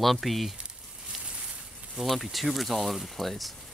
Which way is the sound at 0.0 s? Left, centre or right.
Centre.